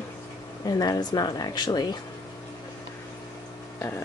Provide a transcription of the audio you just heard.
And that is not actually